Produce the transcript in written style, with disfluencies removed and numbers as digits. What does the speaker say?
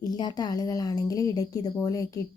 ഇല്ലാത്ത ആളുകളാണെങ്കിൽ ഇടയ്ക്ക് ഇതുപോലെയൊക്കെ.